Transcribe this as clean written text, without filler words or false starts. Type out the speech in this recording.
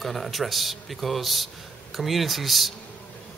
Going to address, because communities.